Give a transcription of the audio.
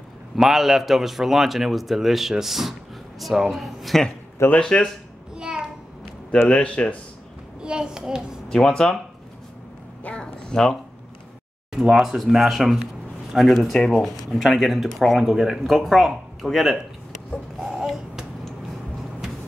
My leftovers for lunch, and it was delicious. So, delicious? Yeah. Delicious. Yes. Do you want some? No. No? Lost his Mash'em under the table. I'm trying to get him to crawl and go get it. Go crawl. Go get it. Okay.